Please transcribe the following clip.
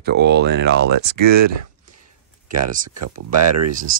The oil in it, all that's good. Got us a couple batteries and